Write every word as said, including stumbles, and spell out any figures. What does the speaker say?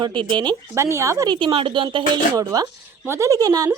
ಹೊರಟಿದ್ದೇನೆ. ಬನ್ನಿ, ಯಾವ ರೀತಿ ಮಾಡುದು ಅಂತ ಹೇಳಿ ನೋಡುವ. ಮೊದಲಿಗೆ ನಾನು.